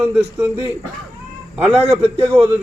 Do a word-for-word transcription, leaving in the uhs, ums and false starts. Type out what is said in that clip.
తెస్తుంది. అలాగే ప్రత్యేక హోదా.